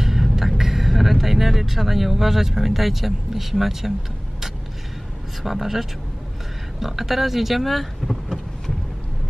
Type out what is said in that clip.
Tak, retainery, trzeba na nie uważać, pamiętajcie, jeśli macie, to słaba rzecz. No, a teraz jedziemy.